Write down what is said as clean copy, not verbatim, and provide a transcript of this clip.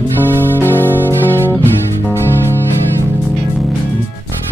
(no speech)